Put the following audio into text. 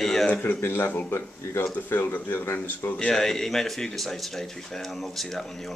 They could have been level, but you go up the field at the other end and score the second. He made a few good saves today, to be fair. Obviously that one you